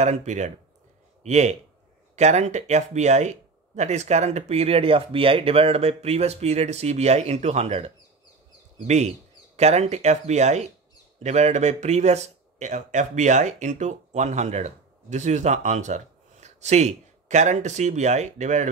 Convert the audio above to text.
Current period. A. Current FBI, that is current period FBI divided by previous period CBI into 100. B. Current FBI divided by previous FBI into 100. This is the answer. C. Current CBI divided